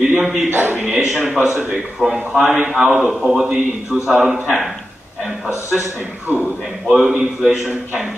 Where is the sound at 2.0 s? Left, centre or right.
Right.